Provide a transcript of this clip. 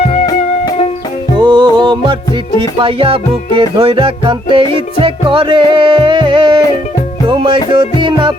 তোমার চিঠি পাইয়া বুকে ধইরা কানতে ইচ্ছে করে, তোমায় যদি না।